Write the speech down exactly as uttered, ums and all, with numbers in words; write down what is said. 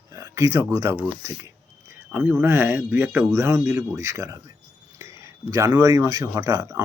কৃতজ্ঞতা বোধ থেকে। আমি মনে হয় দুই একটা উদাহরণ দিলে পরিষ্কার হবে। জানুয়ারি মাসে হঠাৎ।